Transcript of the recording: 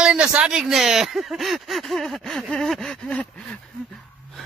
Ina sadik ne'e.